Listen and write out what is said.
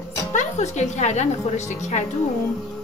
برای خوشگل کردن خورشت کدو.